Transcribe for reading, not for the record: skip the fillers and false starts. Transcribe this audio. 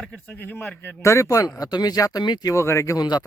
Market संग ही market. तरी पण तुम्ही जे आता मेथी वगैरे घेऊन जाता.